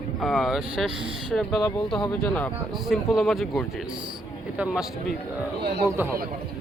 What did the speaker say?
শেষ বেলা বলতে হবে যে না, সিম্পলের মাঝে গর্জিয়াস, এটা মাস্ট বি বলতে হবে।